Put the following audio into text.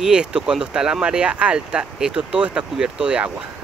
Y esto, cuando está la marea alta, esto todo está cubierto de agua.